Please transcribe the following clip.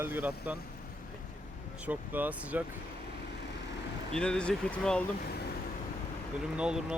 Belgrad'dan çok daha sıcak. Yine de ceketimi aldım. Dedim ne olur ne.